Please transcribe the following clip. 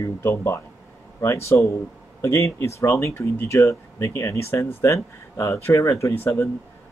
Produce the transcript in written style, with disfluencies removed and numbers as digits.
You don't buy, right? So again, it's rounding to integer making any sense then? 327.